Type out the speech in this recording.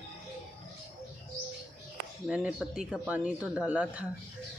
मैंने पत्ती का पानी तो डाला था।